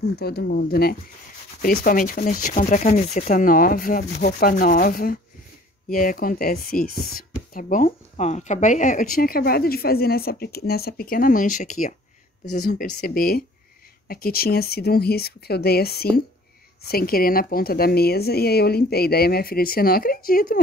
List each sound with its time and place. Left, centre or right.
0.0 s speech: left